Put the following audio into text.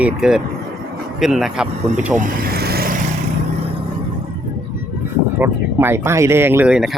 ตุเกิด ขึ้นนะครับ คุณผู้ชม รถใหม่ป้ายแดงเลยนะครับ